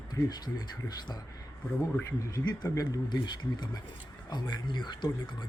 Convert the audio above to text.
Три стоять хреста. Праворуч з вітами, як люди з квітами, але ніхто не кладе.